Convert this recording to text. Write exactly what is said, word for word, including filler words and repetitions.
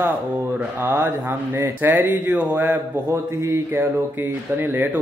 और आज हमने सहरी जो है बहुत ही कह लो कि इतनी लेट।